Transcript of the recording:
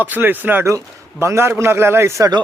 బాక్సులో ఇస్తున్నాడు. బంగారపు నగలు ఎలా ఇస్తాడో.